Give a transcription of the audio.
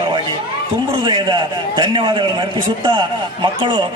ಪರವಾಗಿ ತುಂಬ ಹೃದಯದ ಧನ್ಯವಾದಗಳನ್ನು ಅರ್ಪಿಸುತ್ತಾ ಮಕ್ಕಳು.